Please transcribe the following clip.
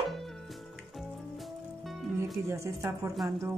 Mire que ya se está formando